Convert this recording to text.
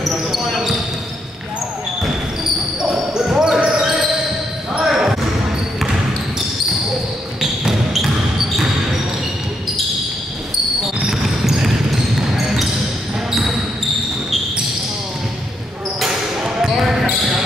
Good boy.